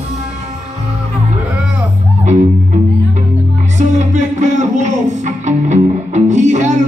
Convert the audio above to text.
Yeah. So the big bad wolf, he had a